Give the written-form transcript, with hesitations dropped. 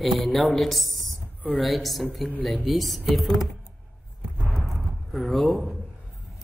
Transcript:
And now let's write something like this: if row.